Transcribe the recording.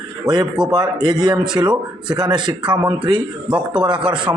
ওয়েবকুপার AGM ছিল, সেখানে শিক্ষামন্ত্রী বক্তব্য রাখার সময়।